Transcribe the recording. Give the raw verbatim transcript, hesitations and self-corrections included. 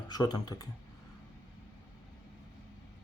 Що там таке?